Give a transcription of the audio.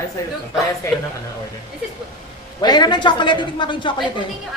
Parehas kayo ng ano order. This is good. Pahiram ng chocolate, titikman ko yung chocolate eh. Pudding yung.